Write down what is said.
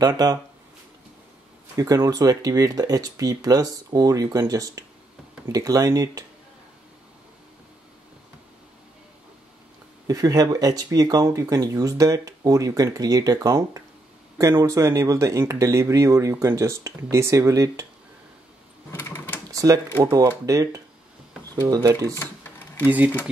Data. You can also activate the HP Plus, or you can just decline it. If you have HP account, you can use that, or you can create account. You can also enable the ink delivery, or you can just disable it. Select auto update, so that is easy to keep.